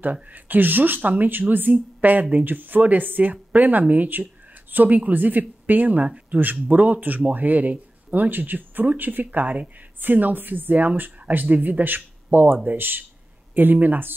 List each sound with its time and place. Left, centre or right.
0.0 s speech: right
6.0 s speech: right
6.4 s speech: right